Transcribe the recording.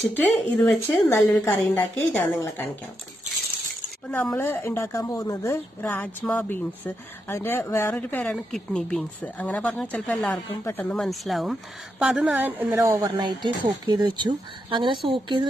ഇത് വെച്ച് നല്ലൊരു കറി ഉണ്ടാക്കി ഞാൻ നിങ്ങളെ കാണിക്കാം. അപ്പൊ നമ്മൾ ഉണ്ടാക്കാൻ പോകുന്നത് രാജ്മ ബീൻസ്. അതിന്റെ വേറൊരു പേരാണ് കിഡ്നി ബീൻസ്. അങ്ങനെ പറഞ്ഞാൽ ചിലപ്പോൾ എല്ലാവർക്കും പെട്ടെന്ന് മനസ്സിലാവും. അപ്പൊ അത് ഞാൻ ഇന്നലെ ഓവർനൈറ്റ് സോക്ക് ചെയ്ത് വെച്ചു. അങ്ങനെ സോക്ക് ചെയ്ത്